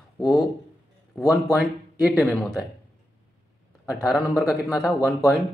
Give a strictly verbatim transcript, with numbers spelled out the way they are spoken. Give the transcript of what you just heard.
वो one point eight M M होता है। अट्ठारह नंबर का कितना था, वन पॉइंट।